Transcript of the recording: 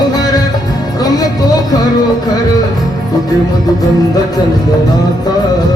रमतो खरोखर तुझे मधुगंध चंदनाचा.